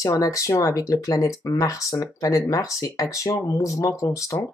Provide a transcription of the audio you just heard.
C'est en action avec la planète Mars. La planète Mars, c'est action, mouvement constant.